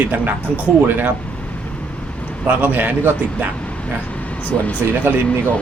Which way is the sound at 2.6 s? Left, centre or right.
Right.